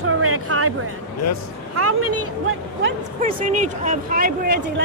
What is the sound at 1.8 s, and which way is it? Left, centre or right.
Speech, right.